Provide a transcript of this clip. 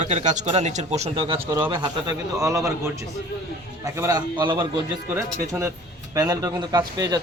কাজ করা, নিচের পোর্শনটাও কাজ করা হবে। হাতাটা কিন্তু all over gorgeous, একেবারে all over gorgeous করে পেছনের প্যানেলটাও কিন্তু কাজ পেয়ে যাচ্ছে।